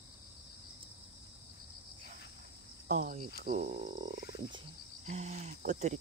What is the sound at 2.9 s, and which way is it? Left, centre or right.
Cricket, right.